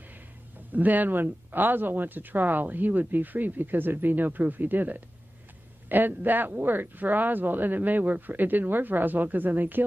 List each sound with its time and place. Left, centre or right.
0.7 s speech: right